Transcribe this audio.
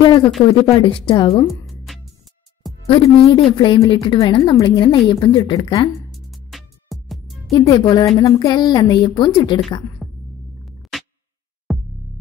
കുട്ടികൾക്കൊക്കെ ഒരുപാട് ഇഷ്ടമാകും. ഒരു മീഡിയം ഫ്ലെയിമിലിട്ടിട്ട് വേണം നമ്മളിങ്ങനെ നെയ്യപ്പം ചുട്ടെടുക്കാൻ. ഇതേപോലെ തന്നെ നമുക്ക് എല്ലാ നെയ്യപ്പവും ചുട്ടെടുക്കാം.